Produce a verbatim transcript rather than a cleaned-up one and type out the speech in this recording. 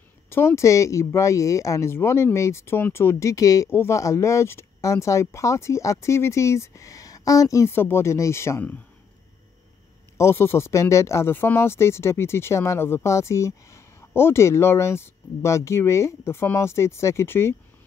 Tonte Ibraye, and his running mate Tonto Dikeh over alleged anti-party activities and insubordination. Also suspended are the former state deputy chairman of the party, Ode Lawrence Gbagire, the former state secretary,